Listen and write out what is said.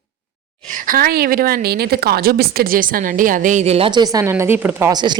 Hi everyone, నేనైతే కాజు biscuit చేశానండి. అదే ఇది ఎలా చేశాను అన్నది ఇప్పుడు ప్రాసెస్.